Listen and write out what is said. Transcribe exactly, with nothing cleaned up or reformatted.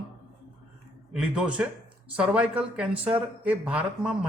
લીધો છે. Cervical cancer એ ભારતમાં.